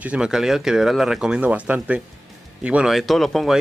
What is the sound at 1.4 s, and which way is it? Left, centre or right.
Speech, right.